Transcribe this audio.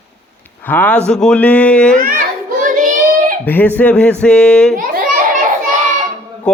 হাঁসগুলি ভেসে ভেসে।